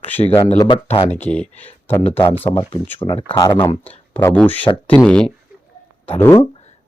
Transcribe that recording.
సాక్షిగా నిలబడటానికి తన్ను తాను సమర్పించుకున్నాడు. కారణం, ప్రభు శక్తిని తను.